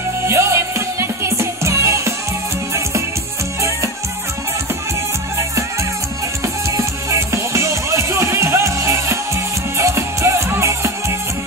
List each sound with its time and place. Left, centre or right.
0.3 s music: right
6.4 s music: right